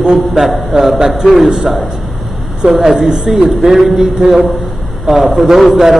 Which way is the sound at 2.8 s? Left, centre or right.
Centre.